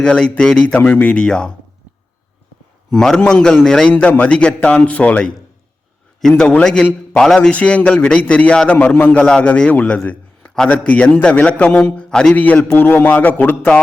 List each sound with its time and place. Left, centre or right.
0.0 s a man's voice: centre
0.8 s a man's voice: left
1.0 s a man's voice: centre
2.9 s a man's voice: centre
6.2 s a man's voice: centre
7.5 s a man's voice: centre